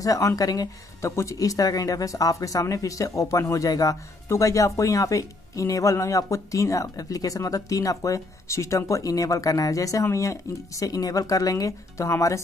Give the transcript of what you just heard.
On करेंगे तो कुछ इस तरह का इंटरफेस आपके सामने फिर से ओपन हो जाएगा। तो गाइस आपको यहाँ पे इनेबल नहीं, आपको तीन एप्लीकेशन मतलब तीन आपको सिस्टम को इनेबल करना है। जैसे हम यहाँ इसे इनेबल कर लेंगे तो हमारे।